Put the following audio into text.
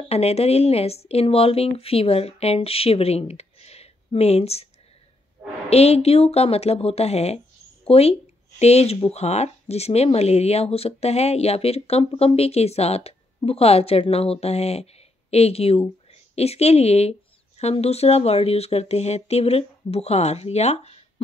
Another illness involving fever and shivering means ague का मतलब होता है कोई तेज बुखार जिसमें मलेरिया हो सकता है या फिर कंपकंपी के साथ बुखार चढ़ना होता है, एग्यू। इसके लिए हम दूसरा वर्ड यूज़ करते हैं तीव्र बुखार या।